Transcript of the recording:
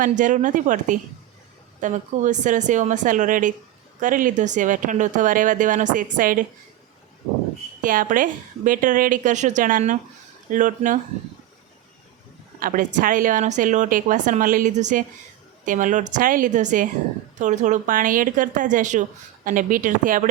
જરૂર નથી પડતી. તમે ખૂબ જ સરસ એવો મસાલો રેડી કરી લીધો છે. હવે ઠંડો થવા રહેવા દેવાનો છે એક સાઈડ. ત્યાં આપણે બેટર રેડી કરશું ચણાનો લોટનો. આપણે છાળી લેવાનો છે લોટ. એક વાસણમાં લઈ લીધું છે, તેમાં લોટ છાળી લીધો છે. થોડું થોડું પાણી એડ કરતા જઈશું અને બીટરથી આપણે.